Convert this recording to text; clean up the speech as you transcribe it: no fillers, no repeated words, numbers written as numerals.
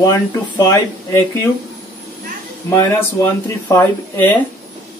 125 a cube minus 135 a।